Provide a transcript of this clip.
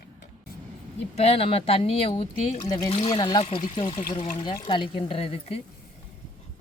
இப்போ நம்ம தண்ணியை ஊற்றி இந்த வெந்நியை நல்லா கொதிக்க விட்டுக்குருவோங்க களிக்கின்றதுக்கு.